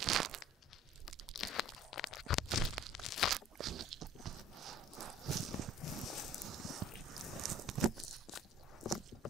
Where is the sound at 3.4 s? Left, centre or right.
Right.